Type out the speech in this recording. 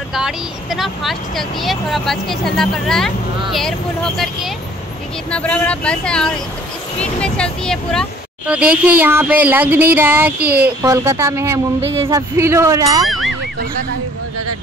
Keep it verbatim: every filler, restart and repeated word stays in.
गाड़ी इतना फास्ट चलती है, थोड़ा बच के चलना पड़ रहा है, केयरफुल होकर के, क्योंकि इतना बड़ा बड़ा बस है और स्पीड में चलती है पूरा। तो देखिए यहाँ पे लग नहीं रहा है कि कोलकाता में है, मुंबई जैसा फील हो रहा है। कोलकाता भी बहुत ज़्यादा।